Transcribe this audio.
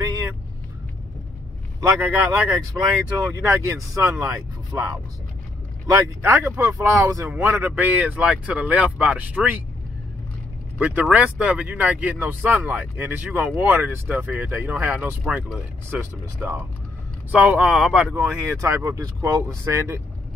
In. Like I explained to him, you're not getting sunlight for flowers. Like, I could put flowers in one of the beds, like to the left by the street, but the rest of it, you're not getting no sunlight. And it's you gonna water this stuff every day. You don't have no sprinkler system installed. So I'm about to go ahead and type up this quote and send it.